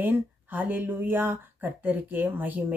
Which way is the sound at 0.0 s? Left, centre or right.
Right.